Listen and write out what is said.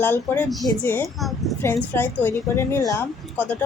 লাল করে ভেজে French fry তৈরি করে নিলাম। কতটা।